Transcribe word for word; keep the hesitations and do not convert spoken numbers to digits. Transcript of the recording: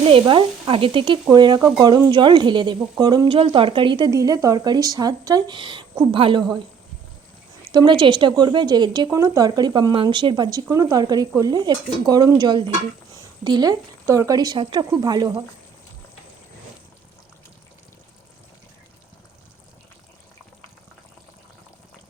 এবার আগে থেকে করে রাখা গরম জল ঢেলে দেবো। গরম জল তরকারিতে দিলে তরকারির স্বাদটাই খুব ভালো হয়। তোমরা চেষ্টা করবে যে যে কোনো তরকারি বা মাংসের বা যে কোনো তরকারি করলে একটু গরম জল দেবে, দিলে তরকারির স্বাদটা খুব ভালো হয়।